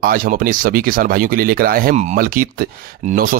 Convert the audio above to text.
आज हम अपने सभी किसान भाइयों के लिए लेकर आए हैं मलकीत 900।